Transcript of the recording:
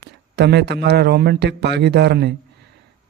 તમે તમારા રોમેન્ટિક ભાગીદારને.